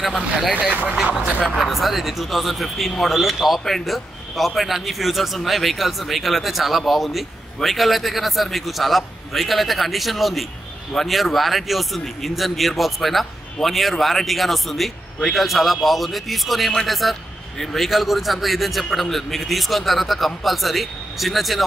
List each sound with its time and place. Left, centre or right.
0.0 s speech: centre
1.0 s speech: centre
1.5 s speech: centre